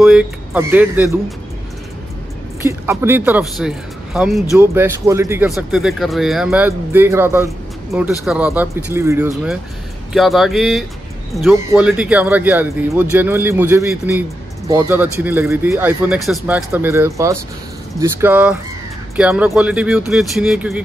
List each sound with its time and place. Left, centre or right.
0.0 s a man's voice: centre
2.6 s a man's voice: centre